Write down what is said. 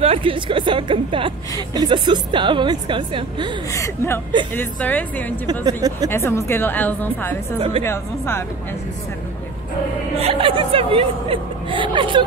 Na hora que a gente começava a cantar, eles assustavam, eles ficavam assim, ó. Não, eles torciam, tipo assim, essa música elas não sabem, essa música elas não sabem. A gente sabia. A gente sabia. Aí